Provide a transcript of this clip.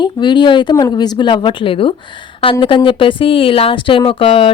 Video అయితే మనకు visible అవ్వట్లేదు. అందుకని చెప్పేసి లాస్ట్ టైం ఒక